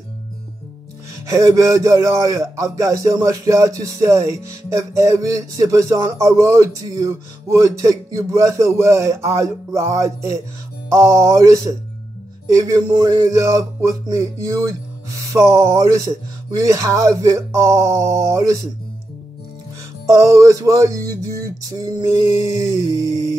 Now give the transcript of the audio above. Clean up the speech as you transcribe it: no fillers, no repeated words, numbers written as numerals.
Hey, Bill Delilah, I've got so much left to say. If every simple song I wrote to you would take your breath away, I'd write it all. Listen, if you're more in love with me, you'd fall. Listen, we have it all. Listen, oh, it's what you do to me.